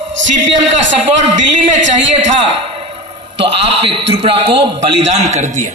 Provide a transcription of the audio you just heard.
CPM का support Delhi में चाहिए था, तो आपने त्रिपुरा को बलिदान कर दिया।